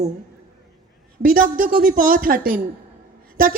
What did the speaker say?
বিদগ্ধ কবি পথ হাঁটেন, তাকে।